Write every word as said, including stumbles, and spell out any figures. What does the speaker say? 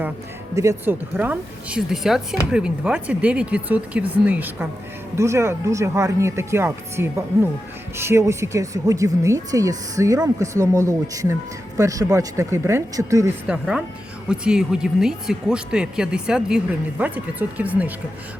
дев'ятсот грам, шістдесят сім гривень, двадцять дев'ять відсотків знижка. Дуже, дуже гарні такі акції. Ба- Ну, ще ось якась годівниця є з сиром кисломолочним. Вперше бачу такий бренд, чотириста грам оцієї годівниці коштує п'ятдесят дві гривні, двадцять відсотків знижки.